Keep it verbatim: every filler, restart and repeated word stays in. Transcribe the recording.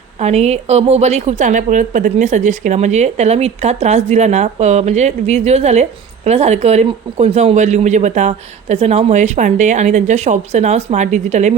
आणि मोबाईलही खूप चांगल्या पद्धतीने सजेस्ट केला. म्हणजे त्याला मी इतका त्रास दिला ना, म्हणजे वीस दिवस झाले त्याला सारखं, अरे कोणचा मोबाईल लूँ मुझे बता. त्याचं नाव महेश पांडे आणि त्यांच्या शॉपचं नाव स्मार्ट डिजिटल आहे.